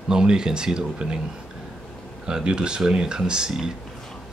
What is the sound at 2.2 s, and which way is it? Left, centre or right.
Speech, right.